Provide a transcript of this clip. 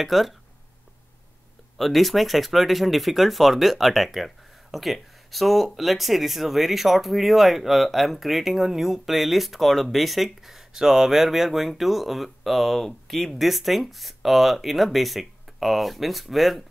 This makes exploitation difficult for the attacker. Okay, so let's say this is a very short video. I am creating a new playlist called a basic, so where we are going to keep these things in a basic, means where